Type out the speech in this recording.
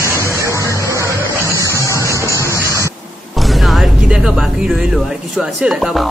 না আর কি দেখা বাকি রইলো? আর কিছু আছে দেখাবা?